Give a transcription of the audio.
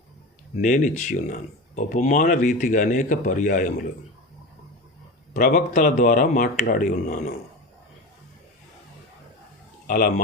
నేనిచ్చి ఉన్నాను. ఉపమాన రీతిగా అనేక పర్యాయములు ప్రవక్తల ద్వారా మాట్లాడి ఉన్నాను. అలా.